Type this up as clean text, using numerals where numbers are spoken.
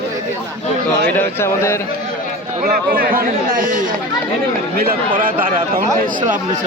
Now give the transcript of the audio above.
তো এটা হচ্ছে আমাদের মিলাদ পড়া দ্বারা তখন কি ইসলাম।